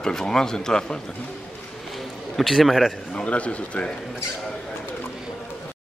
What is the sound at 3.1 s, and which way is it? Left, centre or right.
Speech, left.